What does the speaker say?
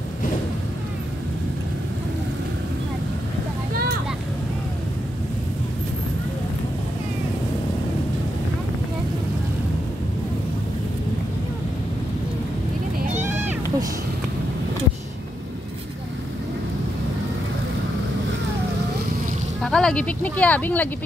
Push. Push. Kakak lagi piknik ya, Bing lagi piknik.